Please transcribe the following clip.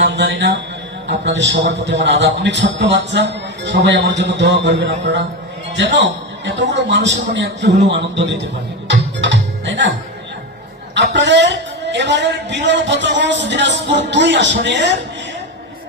নাম জানি না, আপনাদের সবার প্রতি আমার আদাব। আমি ছোট্ট বাচ্চা, সবাই আমার জন্য দোয়া করবেন আপনারা, যেন এতগুলো মানুষের মনে একটু হলেও আনন্দ দিতে পারে, তাই না? আপনাদের এবারের বিরল বোচাগঞ্জ দিনাজপুর 2 আসনের।